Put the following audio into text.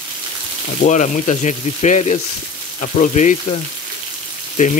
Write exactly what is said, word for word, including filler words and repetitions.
Agora, muita gente de férias, aproveita, termina.